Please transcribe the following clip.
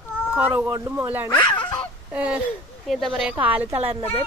കുറവ് കൊണ്ട് മൂലാണ് എന്താ പറയുക കാല് തളരുന്നത്.